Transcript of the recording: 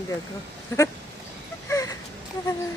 देखो।